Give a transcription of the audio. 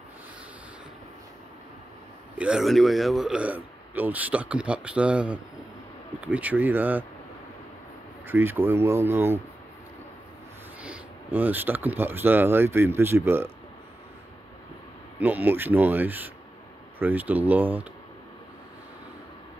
Yeah, anyway, yeah, old stack and packs there. Look at my tree there. Tree's going well now. Stack and packs there, they've been busy, but not much noise. Praise the Lord.